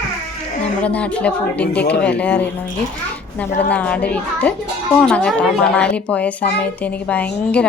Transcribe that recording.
നമ്മുടെ നാട്ടിലെ ഫുഡിന്റെയൊക്കെ വില അറിയണമെങ്കിൽ നമ്മുടെ നാട് വിട്ട് പോകണം കേട്ടോ. മണാലി പോയ സമയത്ത് എനിക്ക് ഭയങ്കര.